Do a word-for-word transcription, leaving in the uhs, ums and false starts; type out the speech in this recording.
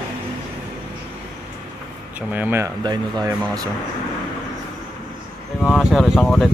So maya maya, dyno tayo mga sir. Okay mga sir, isang ulit.